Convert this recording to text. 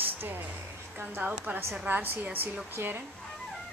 Candado para cerrar si así lo quieren.